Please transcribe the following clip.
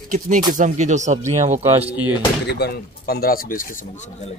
कितनी किस्म की जो सब्जियां वो काश्त की है? तकरीबन 15 से 20 किस्म की सब्जियां।